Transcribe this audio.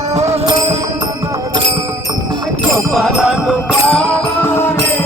Gopala Gopala.